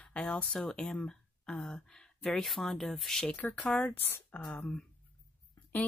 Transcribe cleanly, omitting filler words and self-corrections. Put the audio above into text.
I also am very fond of shaker cards.